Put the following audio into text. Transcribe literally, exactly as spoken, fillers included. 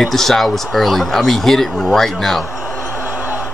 Hit the showers early. I mean, hit it right now.